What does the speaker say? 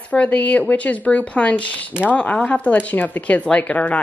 For the Witch's Brew Punch, y'all, I'll have to let you know if the kids like it or not.